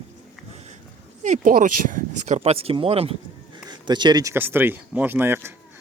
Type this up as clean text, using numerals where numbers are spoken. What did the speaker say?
І поруч з Карпатським морем тече річка Стрий. Можна як